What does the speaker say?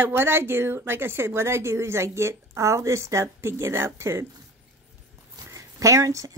What I do, like I said, what I do is I get all this stuff to give out to parents.